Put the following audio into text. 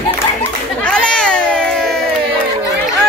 Allez.